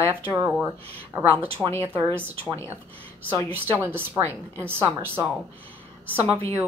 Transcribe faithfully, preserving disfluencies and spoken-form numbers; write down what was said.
after or around the twentieth, or is the twentieth. So you're still into spring and summer. So some of you